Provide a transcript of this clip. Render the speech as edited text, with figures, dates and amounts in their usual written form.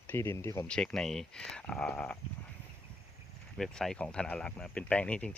ที่ดินที่ผมเช็คใน เว็บไซต์ของธนารักษ์นะเป็นแปลงนี้จ